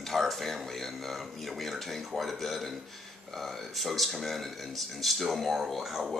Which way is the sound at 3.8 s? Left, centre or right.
Centre.